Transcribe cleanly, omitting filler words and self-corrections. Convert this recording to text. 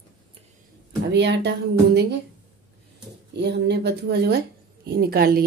अब ये आटा हम गूंदेंगे। ये हमने बथुआ जो है ये निकाल लिया।